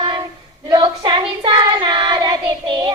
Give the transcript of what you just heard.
लोकशाहीचा नारा देते.